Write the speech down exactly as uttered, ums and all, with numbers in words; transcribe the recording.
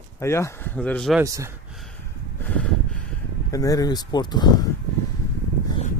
А я заряджаюся енергією спорту.